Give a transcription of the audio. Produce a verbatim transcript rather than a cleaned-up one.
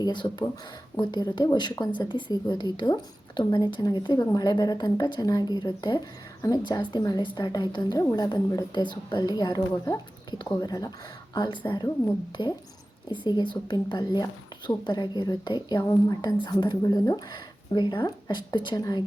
ಸೊಪ್ಪು ಗೊತ್ತಿರುತ್ತೆ, ವರ್ಷಕ್ಕೊಂದು ಸತಿ ಸಿಗೋದು ಇದು. ತುಂಬಾ ಚೆನ್ನಾಗಿರುತ್ತೆ. ಇವಾಗ ಮಳೆ ಬರೋ ತನಕ ಚೆನ್ನಾಗಿರುತ್ತೆ. ಆಮೇಲೆ ಜಾಸ್ತಿ ಮಳೆ ಸ್ಟಾರ್ಟ್ ಆಯಿತು ಅಂದರೆ ಹುಳ ಬಂದುಬಿಡುತ್ತೆ ಸೊಪ್ಪಲ್ಲಿ, ಯಾರೂ ಅವಾಗ ಕಿತ್ಕೊಬರಲ್ಲ. ಹಾಲು ಸಾರು, ಮುದ್ದೆ, ಸೀಗೆ ಸೊಪ್ಪಿನ ಪಲ್ಯ ಸೂಪರಾಗಿರುತ್ತೆ. ಯಾವ ಮಟನ್ ಸಾಂಬಾರುಗಳೂ ಬೇಡ, ಅಷ್ಟು ಚೆನ್ನಾಗಿ.